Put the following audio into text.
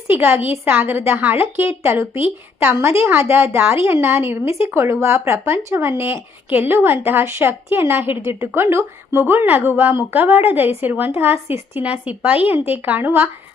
ಯಶಸ್ಸಿಗಾಗಿ ಸಾಗರದ ಆಳಕ್ಕೆ ತಲುಪಿ ತಮ್ಮದೇ ಆದ ದಾರಿಯನ್ನು ನಿರ್ಮಿಸಿಕೊಳ್ಳುವ, ಪ್ರಪಂಚವನ್ನೇ ಗೆಲ್ಲುವಂತಹ ಶಕ್ತಿಯನ್ನು ಹಿಡಿದಿಟ್ಟುಕೊಂಡು ಮುಗುಳ್ನಗುವ ಮುಖವಾಡ ಧರಿಸಿರುವಂತಹ ಶಿಸ್ತಿನ ಸಿಪಾಯಿಯಂತೆ ಕಾಣುವ.